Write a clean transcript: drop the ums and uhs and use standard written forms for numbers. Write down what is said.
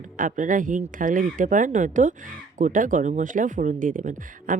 আপনারা হিং থাকলে দিতে পারেন, নয়তো গোটা গরম মশলা ফোড়ন দিয়ে দেবেন।